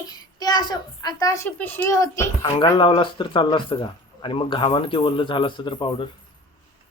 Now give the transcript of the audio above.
ते असं आता अशी पिशवी होती. अंगाला लावलं असतं तर चाललं असतं का? आणि मग घामानं ते ओलं झालं असतं तर पावडर?